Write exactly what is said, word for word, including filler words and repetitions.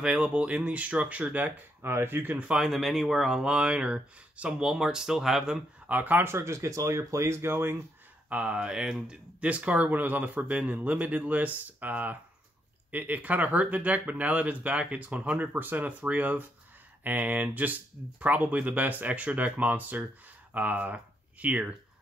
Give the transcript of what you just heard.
Available in the structure deck. Uh, if you can find them anywhere online, or some Walmart still have them. Uh, Construct just gets all your plays going. Uh, and this card, when it was on the Forbidden and Limited list, uh, it, it kind of hurt the deck, but now that it's back, it's one hundred percent a three of, and just probably the best extra deck monster uh, here.